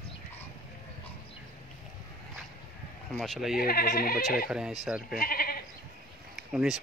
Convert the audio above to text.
माशाल्लाह ये वज़नी बछड़े खड़े हैं इस साइड पे। 19।